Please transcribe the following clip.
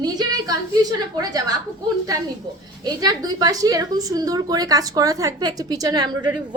নিজেরাই কনফিউশনে পড়ে যাবো, আপু কোনটা নিব। এটার দুই পাশেই এরকম সুন্দর করে কাজ করা থাকবে, একটা পিছনে এমব্রয়ডারি।